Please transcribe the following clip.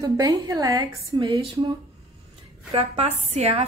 Bem relax mesmo, pra passear,